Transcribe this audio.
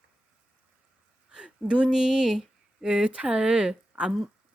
눈이 잘 안,